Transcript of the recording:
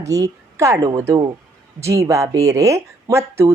ಕಾಣುವುದು. ಜೀವ ಬೇರೆ ಮತ್ತು.